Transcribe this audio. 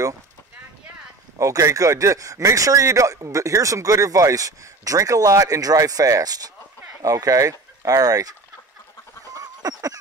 Not yet. Okay, good. Make sure you don't. Here's some good advice. Drink a lot and drive fast. Okay. Okay? All right.